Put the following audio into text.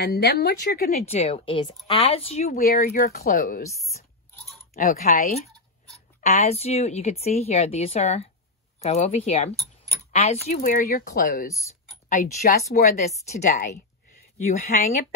And then what you're going to do is as you wear your clothes, okay, as you can see here, these are, go over here. As you wear your clothes, I just wore this today. You hang it.